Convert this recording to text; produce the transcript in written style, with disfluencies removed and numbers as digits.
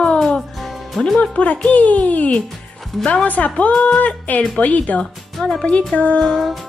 Lo ponemos por aquí. Vamos a por el pollito. Hola, pollito.